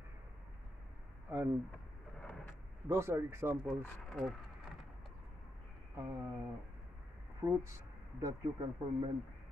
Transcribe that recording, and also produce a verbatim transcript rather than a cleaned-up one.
And those are examples of uh, fruits that you can ferment.